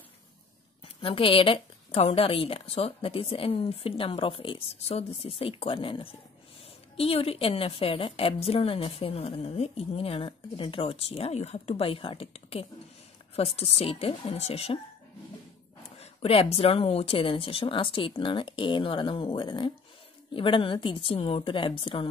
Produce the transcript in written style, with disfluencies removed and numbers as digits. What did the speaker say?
നമുക്ക് എയുടെ കൗണ്ട് അറിയില്ല. So that is an infinite number of A's. So this is equivalent NFA. ഈ ഒരു NFAയുടെ എപ്സിലോൺ NFA എന്ന് പറയുന്നത് ഇങ്ങനെയാണ് ഇതിനെ ഡ്രോ ചെയ്യുക. You have to by heart it, okay? First state, അതിനുശേഷം ഒരു എപ്സിലോൺ മൂവ് ചെയ്തതിന് ശേഷം ആ സ്റ്റേറ്റിൽ നിന്നാണ് എ എന്ന് പറയുന്ന മൂവ് വരുന്നത്. ഇവിടെ നിന്ന് തിരിച്ചിങ്ങോട്ടൊരു എപ്സിലോൺ.